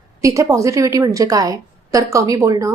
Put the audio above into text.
तिथे पॉझिटिव्हिटी म्हणजे काय, तर कमी बोलणं.